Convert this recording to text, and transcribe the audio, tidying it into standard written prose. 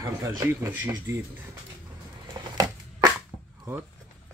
حنفرجيكم شيء جديد. Hot.